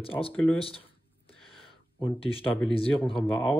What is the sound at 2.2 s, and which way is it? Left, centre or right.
Speech, left.